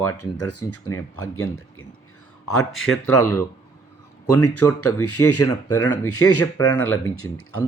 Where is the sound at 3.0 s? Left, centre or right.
Left.